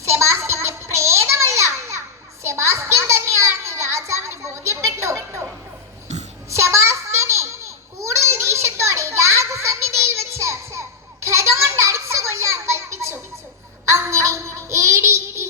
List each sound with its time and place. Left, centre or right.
0.0 s music: right
6.5 s a sound: right
13.9 s child singing: right